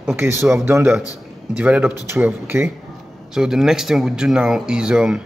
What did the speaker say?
Okay, so I've done that, divided up to 12. Okay, so the next thing we do now is